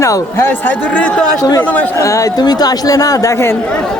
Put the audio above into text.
নাও। হ্যাঁ, সাইদুর তো তুমি তো আসলে না, দেখেন।